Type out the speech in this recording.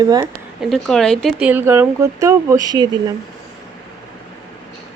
এবার একটা কড়াইতে তেল গরম করতেও বসিয়ে দিলাম।